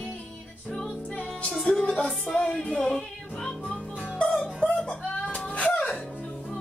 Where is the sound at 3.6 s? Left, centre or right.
Left.